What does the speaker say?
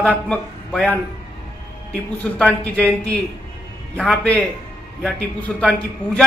विवादात्मक बयान, टीपू सुल्तान की जयंती यहाँ पे या टीपू सुल्तान की पूजा।